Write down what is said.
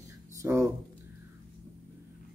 So.